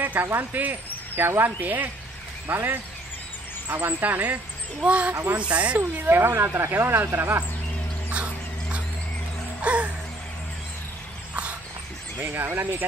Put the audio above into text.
Que aguanti, que aguanti, eh? Vale? Aguantant, eh? Uah, aguanta, eh? Que va una altra, que va una altra, va. Vinga, una mica.